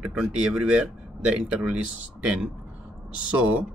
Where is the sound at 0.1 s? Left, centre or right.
Centre.